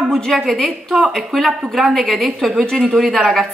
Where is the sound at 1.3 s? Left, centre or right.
Centre.